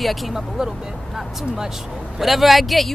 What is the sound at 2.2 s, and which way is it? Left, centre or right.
Speech, centre.